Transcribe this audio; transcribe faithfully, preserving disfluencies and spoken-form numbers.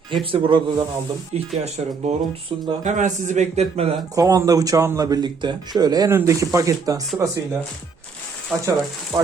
Hepsi buradan aldım. İhtiyaçlarım doğrultusunda. Hemen sizi bekletmeden komanda bıçağımla birlikte şöyle en öndeki paketten sırasıyla açarak.